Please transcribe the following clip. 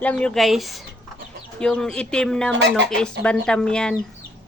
Alam nyo guys, yung itim na manok is bantam yan.